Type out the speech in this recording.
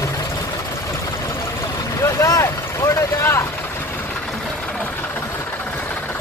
Yo, Zai. Order ja.